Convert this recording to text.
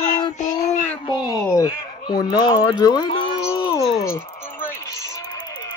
Ball. We're not doing enough. The race.